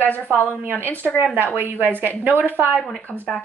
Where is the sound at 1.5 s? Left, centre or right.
Right.